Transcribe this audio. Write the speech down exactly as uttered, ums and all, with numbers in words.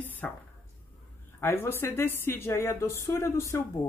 Sal. Aí você decide aí a doçura do seu bolo.